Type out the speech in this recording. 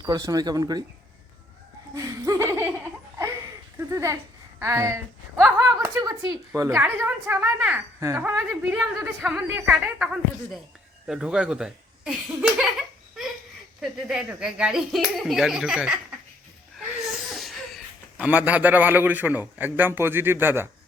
করার সময় কেমন করি? থুতু দেয়। আর ও হ্যাঁ, বুঝছি বুঝছি। বলো। গাড়ি যখন চালায় না, তখন ওই যে বিড়াল যদি সামন দিয়ে কাটে তখন থুতু দেয়। তা ঢোকায় কোথায়? থুতু দেয়, ঢোকে গাড়ি। গাড়ি ঢোকায়। আমার ধাঁধাটা ভালো করে শোনো, একদম পজিটিভ ধাঁধা।